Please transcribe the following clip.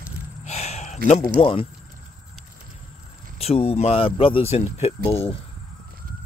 Number one, to my brothers in the Pitbull.